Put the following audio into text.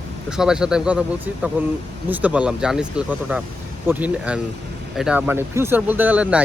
তো সবার সাথে আমি কথা বলছি, তখন বুঝতে পারলাম যে আনস্কিল কতটা কঠিন অ্যান্ড এটা মানে ফিউচার বলতে গেলে নাই।